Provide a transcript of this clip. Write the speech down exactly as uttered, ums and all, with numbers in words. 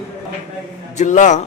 ಜಿಲ್ಲಾ.